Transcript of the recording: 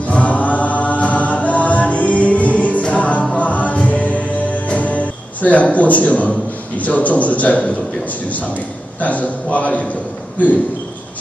虽然过去我们比较重视在鼓的表现上面，但是花莲的乐。